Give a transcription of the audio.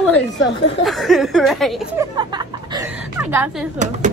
So. Right. I got this one.